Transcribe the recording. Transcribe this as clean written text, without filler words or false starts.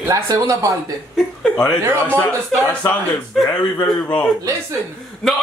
La segunda parte. They're among the star That sounded very, very wrong. Listen. No.